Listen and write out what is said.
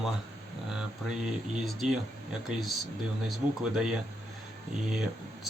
При їзді якийсь дивний звук видає, і